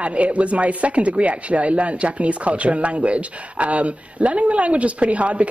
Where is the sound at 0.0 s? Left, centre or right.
Right.